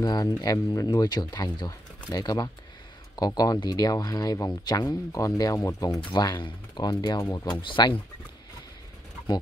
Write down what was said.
Em nuôi trưởng thành rồi. Đấy các bác. Có con thì đeo hai vòng trắng, con đeo một vòng vàng, con đeo một vòng xanh. Một.